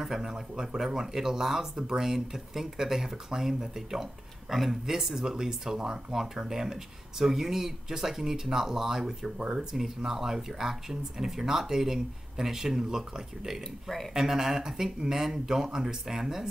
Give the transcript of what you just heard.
Feminine, like whatever one, it allows the brain to think that they have a claim that they don't. Right. And this is what leads to long-term damage. So you need, just like you need to not lie with your words, you need to not lie with your actions. And if you're not dating, then it shouldn't look like you're dating. Right. And then I think men don't understand this.